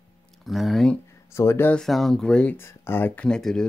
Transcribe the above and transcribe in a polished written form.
All right, so it does sound great. I connected it.